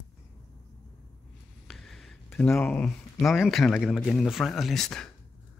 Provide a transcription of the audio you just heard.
But now I am kind of liking them again in the front at least.